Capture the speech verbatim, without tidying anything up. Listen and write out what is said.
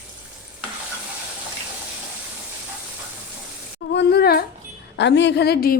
বন্ধুরা, আমি এখানে ডিম।